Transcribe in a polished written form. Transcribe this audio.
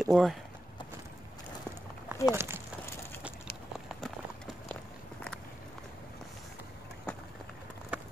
Or Yeah.